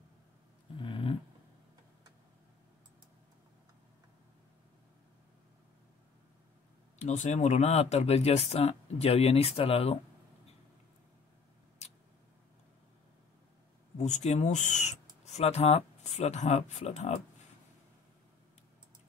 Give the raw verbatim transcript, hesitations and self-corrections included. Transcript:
No se demoró nada, tal vez ya está, ya viene instalado. Busquemos FlatHub, FlatHub, FlatHub.